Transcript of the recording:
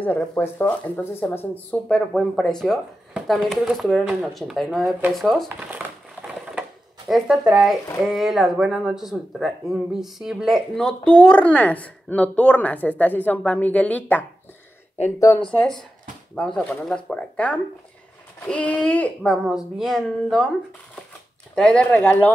De repuesto, entonces se me hacen súper buen precio. También creo que estuvieron en 89 pesos. Esta trae las Buenas Noches Ultra Invisible Nocturnas. Nocturnas, estas sí son pa' Miguelita. Entonces, vamos a ponerlas por acá. Y vamos viendo. Trae de regalo.